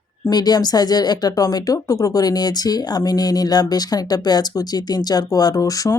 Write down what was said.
Medium সাইজের একটা tomato টুকরো করে নিয়েছি। আমি নিয়ে নিলাম বেশ খানিকটা পেঁয়াজ কুচি, 3-4 কোয়া রসুন।